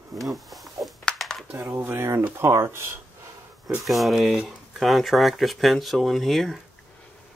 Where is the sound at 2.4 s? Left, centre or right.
Right.